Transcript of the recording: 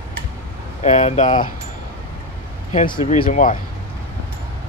And hence the reason why.